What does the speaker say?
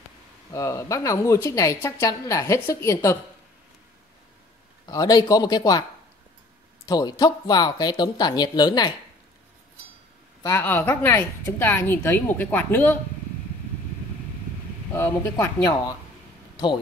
Bác nào mua chiếc này chắc chắn là hết sức yên tâm. Ở đây có một cái quạt thổi thốc vào cái tấm tản nhiệt lớn này. Và ở góc này chúng ta nhìn thấy một cái quạt nữa, một cái quạt nhỏ thổi.